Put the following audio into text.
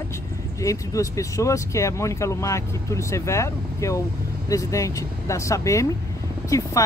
Entre duas pessoas, que é a Mônica Lumac e Túlio Severo, que é o presidente da Sabem, que